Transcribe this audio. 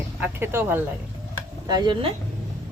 আর খেতেও ভালো লাগে, তাই জন্যে।